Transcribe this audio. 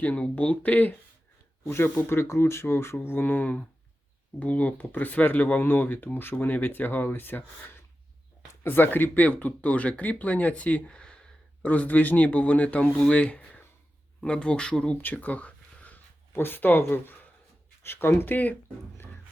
Кинув болти, вже поприкручував, щоб воно було, поприсверлював нові, тому що вони витягалися. Закріпив тут теж кріплення ці роздвижні, бо вони там були на двох шурупчиках. Поставив шканти.